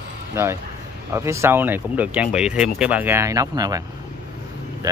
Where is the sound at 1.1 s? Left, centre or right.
Centre.